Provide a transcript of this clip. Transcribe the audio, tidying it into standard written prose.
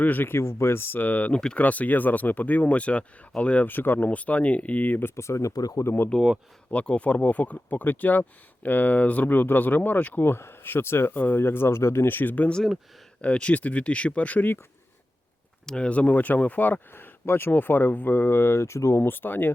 Рижиків, без ну, підкраси є, зараз ми подивимося, але в шикарному стані. І безпосередньо переходимо до лаково-фарбового покриття. Зроблю одразу ремарочку, що це, як завжди, 1,6 бензин, чистий 2001 рік, з омивачами фар. Бачимо фари в чудовому стані.